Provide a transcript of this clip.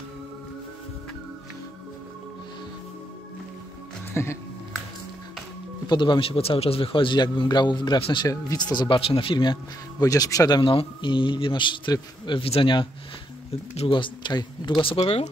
I podoba mi się, bo cały czas wychodzi, jakbym grał w grę, w sensie widz to zobaczy na filmie, bo idziesz przede mną i masz tryb widzenia drugoosobowego?